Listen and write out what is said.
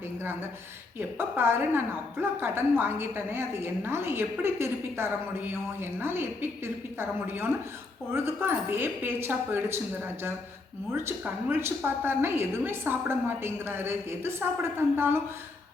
மாட்டேங்கிறாங்க. எப்போ பாரு நான் அவ்வளோ கடன் வாங்கிட்டேனே, அது என்னால் எப்படி திருப்பி தர முடியும், என்னால் எப்படி திருப்பி தர முடியும்னு பொழுதுக்கும் அதே பேச்சாக போயிடுச்சுங்க ராஜா. முழிச்சு கண் முழிச்சு பார்த்தாருன்னா எதுவுமே சாப்பிட மாட்டேங்கிறாரு. எது சாப்பிட தந்தாலும்.